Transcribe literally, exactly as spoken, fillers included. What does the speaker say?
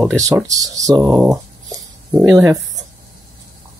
All these sorts. So we will have.